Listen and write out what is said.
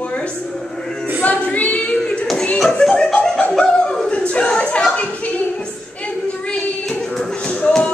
Rodrigue defeats the two attacking kings in 3 short.